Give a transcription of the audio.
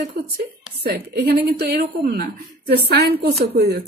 হচ্ছে সেক। এখানে কিন্তু এরকম না যে সাইন কোসেক হয়ে যাচ্ছে।